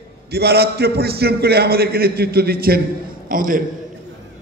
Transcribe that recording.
দিবারাত্র পরিশ্রম করে আমাদেরকে নেতৃত্ব দিচ্ছেন আমাদের।